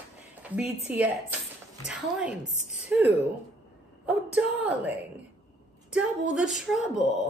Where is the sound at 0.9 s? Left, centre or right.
Centre.